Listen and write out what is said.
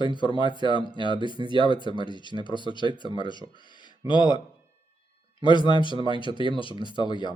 Інформація десь не з'явиться в мережі чи не просочиться в мережу. Ну, але ми ж знаємо, що немає нічого таємного, щоб не стало явно.